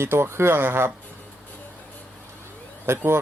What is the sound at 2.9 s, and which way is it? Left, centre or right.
Speech, right.